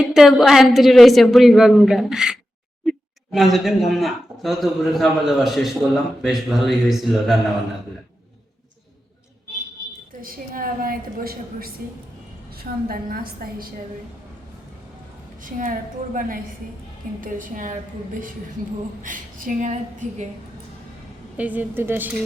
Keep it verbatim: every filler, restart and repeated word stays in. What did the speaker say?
তো আহান্তরি রয়েছে বুড়িগঙ্গা। মাংসের ডিম খাম না। তো দুপুরে খাবার দাবার শেষ করলাম, বেশ ভালোই হয়েছিল রান্না বান্নাগুলো। তো সিঙ্গারা বানাইতে বসে পড়ছি সন্ধ্যার নাস্তা হিসাবে। সিঙ্গারার পুর বানাইছি, কিন্তু সিঙ্গারার পুর বেশি হইব সিঙ্গারার থেকে। এই যে দুটা।